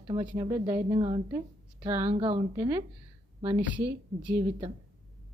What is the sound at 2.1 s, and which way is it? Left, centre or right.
A woman's voice, centre.